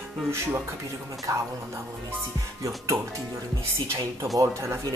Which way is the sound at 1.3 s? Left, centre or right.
Right.